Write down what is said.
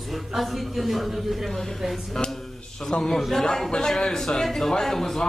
А звідки вони будуть отримувати пенсію? Шановні, я вибачаюся, давайте ми з вами.